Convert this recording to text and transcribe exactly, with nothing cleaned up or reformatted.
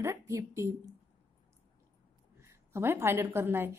fifty हमें find out करना है।